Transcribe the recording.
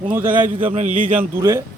কোনো জায়গায় যদি আপনি নিয়ে যান দূরে,